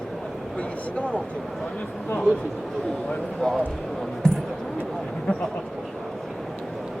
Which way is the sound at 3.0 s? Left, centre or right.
Centre.